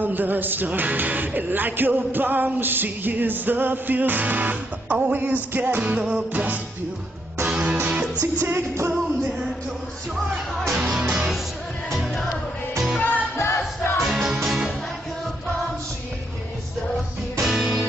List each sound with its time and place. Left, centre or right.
0.0 s speech: right
5.8 s music: right
8.4 s speech: right
8.9 s music: centre
10.7 s music: centre
11.9 s music: centre
13.4 s music: left
14.0 s music: centre
17.4 s music: centre